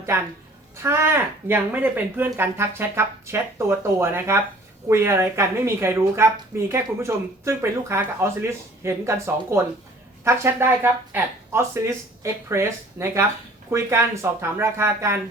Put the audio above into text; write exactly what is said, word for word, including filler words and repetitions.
จันทร์ ถ้ายังไม่ได้เป็นเพื่อนกันทักแชทครับ แชทตัวตัวๆนะครับ คุยอะไรกันไม่มีใครรู้ครับ มีแค่คุณผู้ชม ซึ่งเป็นลูกค้ากับ Ausiris เห็นกัน สอง คน ทักแชทได้ครับ at Osiris Express นะครับ คุยกันสอบถามราคากัน